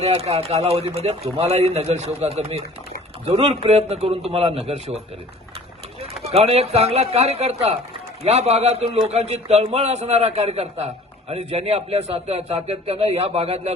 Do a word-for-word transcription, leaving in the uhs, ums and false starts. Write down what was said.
का- कालावधीमध्ये तुम्हालाही नगरसेवकाचा मी जरूर प्रयत्न करून तुम्हाला नगरसेवक करेन, कारण एक चांगला कार्यकर्ता, या भागातून लोकांची तळमळ असणारा कार्यकर्ता आणि ज्यांनी आपल्या सात- सातत्यानं या भागातल्या.